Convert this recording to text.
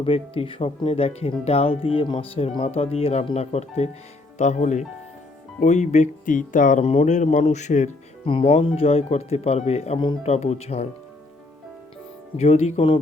ব্যক্তি স্বপ্নে দেখেন ডাল দিয়ে মাছের মাথা দিয়ে রান্না করতে, তাহলে ওই ব্যক্তি তার মনের মানুষের মন জয় করতে পারবে এমনটা বোঝায়। যদি কোনো